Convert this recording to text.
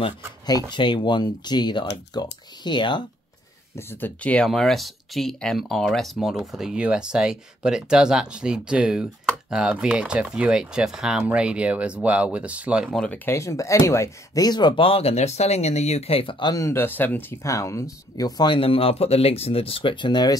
The HA1G that I've got here. This is the GMRS model for the USA, but it does actually do VHF, UHF ham radio as well with a slight modification. But anyway, these are a bargain. They're selling in the UK for under £70. You'll find them, I'll put the links in the description. There is